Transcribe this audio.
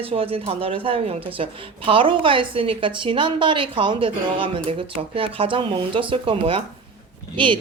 주어진 단어를 사용 영작죠. 바로가 있으니까 지난달이 가운데 들어가면 돼. 그쵸? 그냥 가장 먼저 쓸 건 뭐야? It.